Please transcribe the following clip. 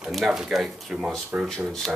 And navigate through my spiritual insanity.